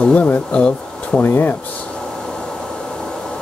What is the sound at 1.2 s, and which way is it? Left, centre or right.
Speech, left.